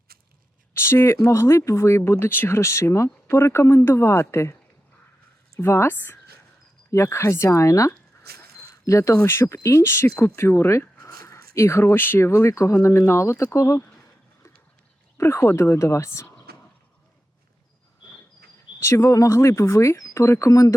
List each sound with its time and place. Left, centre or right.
0.7 s speech: left
5.5 s speech: left
8.4 s a sound: left
9.2 s speech: left
15.2 s speech: left
18.8 s speech: left